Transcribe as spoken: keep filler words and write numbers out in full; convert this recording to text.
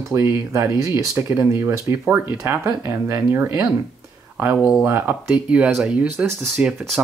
Simply that easy. You stick it in the U S B port, you tap it, and then you're in. I will uh, update you as I use this to see if it's something.